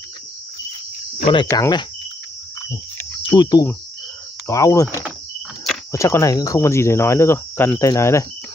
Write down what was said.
Con này trắng này. Ui tùm. Có áo luôn. Chắc con này cũng không còn gì để nói nữa rồi. Cần tay lái này.